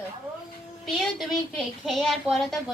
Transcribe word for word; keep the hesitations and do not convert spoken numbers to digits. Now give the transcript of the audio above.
পিউ, তুমি খেয়ে আর পরে তো।